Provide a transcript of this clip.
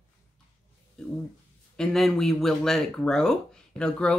And then we will let it grow. It'll grow.